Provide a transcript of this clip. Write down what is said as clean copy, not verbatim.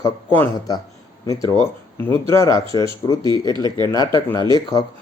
કોણ હતા? મિત્રો, મુદ્રા રાક્ષસ કૃતિ એટલે કે નાટકના લેખક.